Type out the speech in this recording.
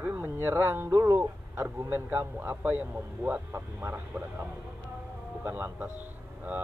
Menyerang dulu argumen kamu, apa yang membuat papi marah kepada kamu, bukan lantas.